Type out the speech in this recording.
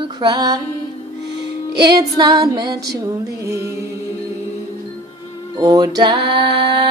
Cry. It's not meant to live or die.